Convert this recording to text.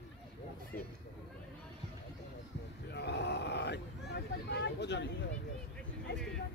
Jaj. Poď, Johnny.